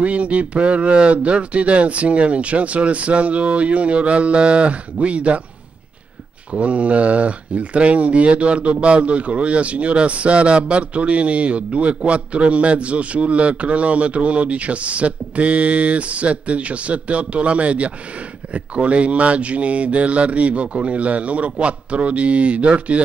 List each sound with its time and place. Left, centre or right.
0.0 s speech: right
6.5 s speech: right